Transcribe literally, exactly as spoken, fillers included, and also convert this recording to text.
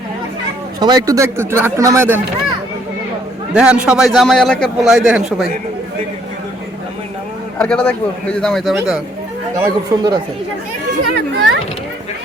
সবাই একটু দেখতে, একটু একটু নামায় দেন। দেখেন সবাই জামাই এলাকার পোলাই দেখেন সবাই। আর কেটা দেখবো? এই যে জামাই, জামাই তো জামাই খুব সুন্দর আছে।